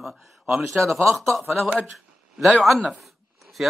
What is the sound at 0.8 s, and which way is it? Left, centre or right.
Speech, right.